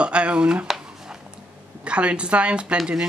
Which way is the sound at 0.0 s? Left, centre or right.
Right.